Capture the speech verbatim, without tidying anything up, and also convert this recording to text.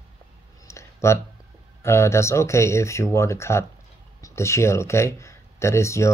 But uh, that's okay if you want to cut the shield, okay? That is your.